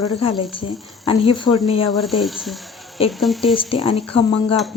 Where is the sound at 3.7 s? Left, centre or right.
Left.